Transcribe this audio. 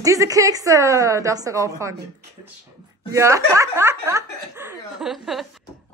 Diese Kekse darfst du raufpacken. Ketchup. Ja.